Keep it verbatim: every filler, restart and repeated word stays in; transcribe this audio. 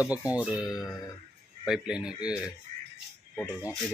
இந்த பக்கம் ஒரு பைப் லைனுக்கு போட்டிருக்கோம். இது.